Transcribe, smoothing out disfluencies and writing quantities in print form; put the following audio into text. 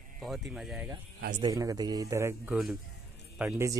बहुत ही मज़ा आएगा आज देखने का। देखिए इधर है गोलू पंडित जी।